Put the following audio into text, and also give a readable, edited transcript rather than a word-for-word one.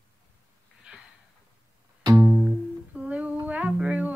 Blue everywhere.